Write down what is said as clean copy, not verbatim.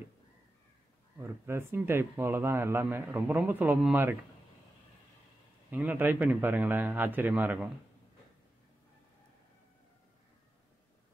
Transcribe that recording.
ஒரு pressing type போல் தான் எல்லாமே ரொம்ப ரொம்ப சுலபமாக இருக்குது. நீங்களும் ட்ரை பண்ணி பாருங்களேன், ஆச்சரியமாக இருக்கும்.